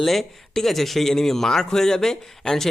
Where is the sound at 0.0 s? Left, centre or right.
Centre.